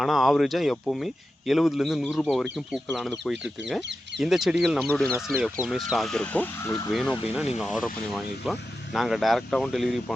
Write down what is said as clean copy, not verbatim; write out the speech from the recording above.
ஆனால் ஆவரேஜாக எப்போவுமே 70லேருந்து 100 ரூபாய் வரைக்கும் பூக்களானது போயிட்டுருக்குங்க. இந்த செடிகள் நம்மளுடைய நர்சரியில் எப்போவுமே ஸ்டாக் இருக்கும். உங்களுக்கு வேணும் அப்படின்னா நீங்கள் ஆர்டர் பண்ணி வாங்கிக்கலாம். நாங்கள் டேரெக்டாகவும் டெலிவரி.